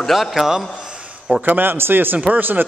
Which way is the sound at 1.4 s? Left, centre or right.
Right.